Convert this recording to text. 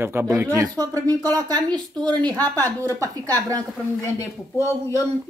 Ficar branquinha. Se for pra mim colocar mistura de rapadura pra ficar branca pra me vender pro povo, e eu não.